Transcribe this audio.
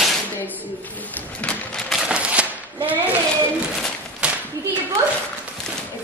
Lennon, you get your book?